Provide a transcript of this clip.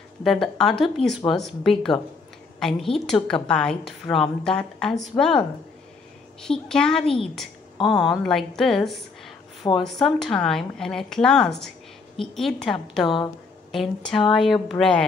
that the other piece was bigger, and he took a bite from that as well. He carried on like this for some time, and at last he ate up the entire bread.